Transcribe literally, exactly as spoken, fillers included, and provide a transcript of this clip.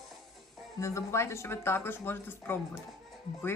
Не забувайте, що ви також можете спробувати. Ви